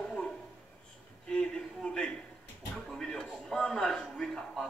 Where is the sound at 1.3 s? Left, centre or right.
Centre.